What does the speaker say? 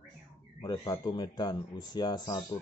Murai batu Medan usia 1